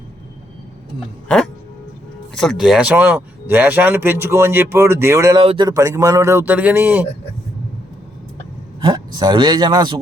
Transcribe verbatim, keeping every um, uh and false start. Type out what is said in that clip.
ఆ? అసలు ద్వేషం ద్వేషాన్ని పెంచుకోమని చెప్పేవాడు దేవుడు ఎలా అవుతాడు? పనికి మానవుడు అవుతాడు. కానీ హ? సర్వే జనా.